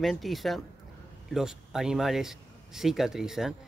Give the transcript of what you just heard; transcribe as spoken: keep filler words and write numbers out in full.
Alimentiza, los animales cicatrizan.